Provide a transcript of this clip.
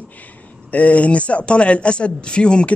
نساء طلع الأسد فيهم كده.